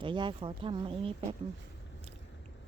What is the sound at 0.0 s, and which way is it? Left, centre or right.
Speech, centre.